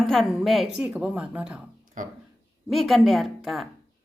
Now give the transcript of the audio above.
ท่านแม่ FC ก็บ่มักเนาะเฒ่า ครับ มีกันแดดก็